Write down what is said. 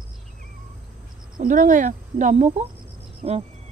노랑아야, 너 안 먹어? 어.